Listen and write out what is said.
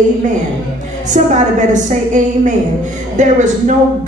Amen. Somebody better say amen. There is no